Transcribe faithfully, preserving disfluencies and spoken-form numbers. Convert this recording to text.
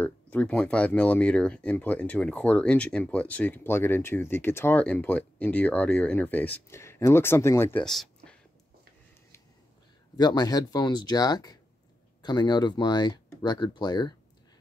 three point five millimeter input into a quarter inch input, so you can plug it into the guitar input into your audio interface. And it looks something like this. I've got my headphones jack coming out of my record player.